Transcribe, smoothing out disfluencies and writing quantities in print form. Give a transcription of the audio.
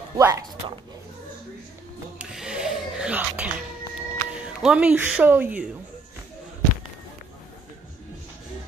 Last time. Okay. Let me show you.